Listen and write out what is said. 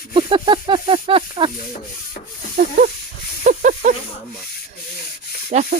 น้ำเหรอ จ้ะ